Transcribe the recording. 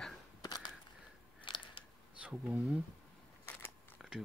소금 그리고.